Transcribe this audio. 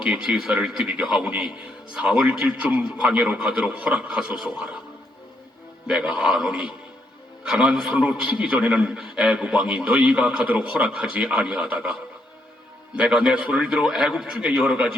제사를 드리려 하오니 사흘길쯤 광야로 가도록 허락하소서 하라. 내가 아노니 강한 손으로 치기 전에는 애굽 왕이 너희가 가도록 허락하지 아니하다가 내가 내 손을 들어 애굽 중에 여러 가지.